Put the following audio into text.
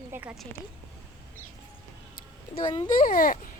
வெண்டைக்காய் செடி. இது வந்து.